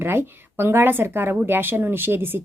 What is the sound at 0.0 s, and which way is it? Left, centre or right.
Speech, right.